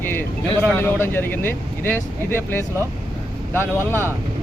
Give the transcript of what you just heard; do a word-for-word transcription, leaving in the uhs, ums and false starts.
Memorandum ఇవ్వడం జరిగింది ఇదే ఇదే ప్లేస్లో. దానివలన.